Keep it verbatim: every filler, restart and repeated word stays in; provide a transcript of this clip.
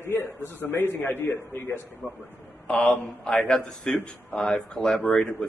Idea. This is an amazing idea that you guys came up with. Um, I had the suit. I've collaborated with